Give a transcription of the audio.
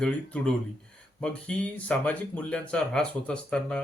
दळी तुडवली. मग ही सामाजिक मूल्यांचा ऱ्हास होत असताना.